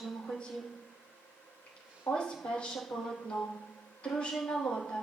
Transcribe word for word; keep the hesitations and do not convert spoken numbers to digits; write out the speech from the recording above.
Хотів. Ось перше полотно. Дружина Лота.